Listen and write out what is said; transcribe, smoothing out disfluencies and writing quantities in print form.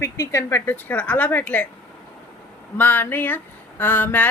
Picnic అని పెట్టొచ్చు కదా, అలా పెట్టలే. మా అన్నయ్య మ్యారేజ్.